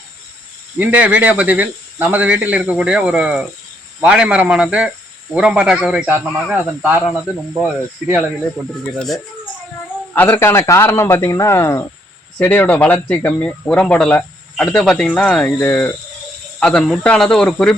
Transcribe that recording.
இன்றைய வீடியோ பதிவில் நமது வீட்டில் இருக்கக்கூடிய ஒரு வாழை மரமானது உரம் பற்றாக்குறை காரணமாக அதன் தாரானது ரொம்ப சிறிய அளவிலே கொண்டிருக்கிறது. அதற்கான காரணம் பார்த்திங்கன்னா செடியோட வளர்ச்சி கம்மி, உரம் போடலை. அடுத்து பார்த்திங்கன்னா இது அதன் முட்டானது ஒரு குறிப்பிட்ட